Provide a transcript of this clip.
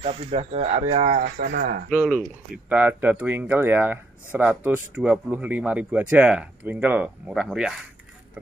Kita pindah ke area sana. Dulu. Kita ada Twinkle ya, 125.000 aja. Twinkle murah meriah.